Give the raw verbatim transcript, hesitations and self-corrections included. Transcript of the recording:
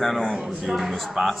Di uno spazio.